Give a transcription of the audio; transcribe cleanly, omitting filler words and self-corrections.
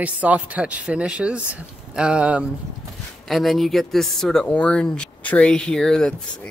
Nice soft touch finishes. And then you get this sort of orange tray here that's